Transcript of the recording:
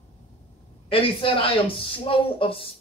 And he said, I am slow of